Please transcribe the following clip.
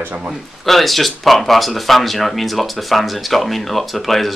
Well, it's just part and parcel of the fans, you know, it means a lot to the fans and it's got to mean a lot to the players as